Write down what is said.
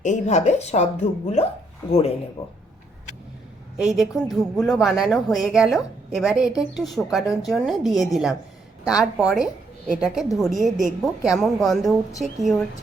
এইভাবে সব ধূপগুলো গড়ে নেব। এই দেখুন ধূপগুলো বানানো হয়ে গেল। এবারে এটা একটু শুকানোর জন্য দিয়ে দিলাম। তারপরে এটাকে ধরিয়ে দেখব কেমন গন্ধ উঠছে, কি হচ্ছে।